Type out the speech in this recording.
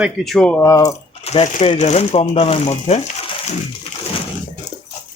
কিছু ব্যাগ পেয়ে যাবেন কম দামের মধ্যে।